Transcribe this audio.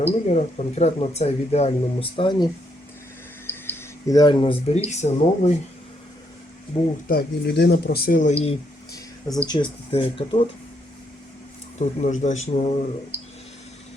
Мюллера. Конкретно цей в ідеальному стані. Ідеально зберігся, новий був. Так, і людина просила їй зачистити катод. Тут наждачно.